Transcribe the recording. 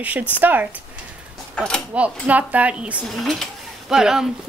It should start. But, well, not that easily. But